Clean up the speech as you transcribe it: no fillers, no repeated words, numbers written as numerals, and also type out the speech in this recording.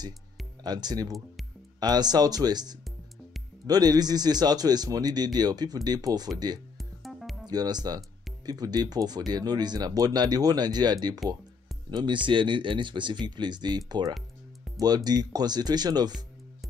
And Tinubu and Southwest. No dey reason say Southwest money dey there or people dey poor for there. You understand? People dey poor for there, no reason. But na the whole Nigeria dey poor. E no mean say any specific place dey poorer. But the concentration of